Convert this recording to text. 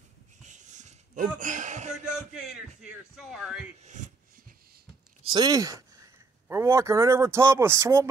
No, people, there are no gators here. Sorry. See? We're walking right over top of swamp.